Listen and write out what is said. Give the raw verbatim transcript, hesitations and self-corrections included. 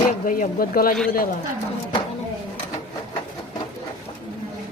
গত গলা দিব দেবা।